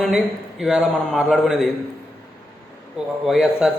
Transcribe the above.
అండి, ఈవేళ మనం మాట్లాడుకునేది వైఎస్ఆర్.